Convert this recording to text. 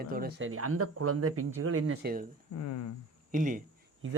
சரி, அந்த குழந்தை பிஞ்சுகள் என்ன செய்தது? இல்லையே. இது.